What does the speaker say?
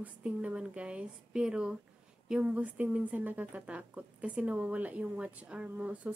Boosting naman, guys. Pero yung boosting minsan nakakatakot kasi nawawala yung watch hour mo. So,